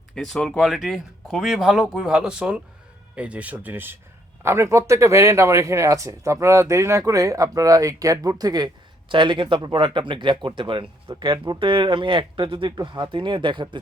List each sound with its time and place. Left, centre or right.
0.1 s speech: centre; by 3.9 s right
4.4 s speech: right